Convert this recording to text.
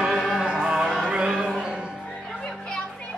Our room.